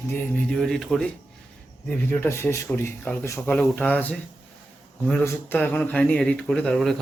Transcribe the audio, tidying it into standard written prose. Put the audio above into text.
দিয়ে video edit করি, দিয়ে ভিডিওটা শেষ করি। কালকে সকালে উঠা আছে, ঘুমের ওষুধটা এখনও খাইনি, এডিট করে তারপরে।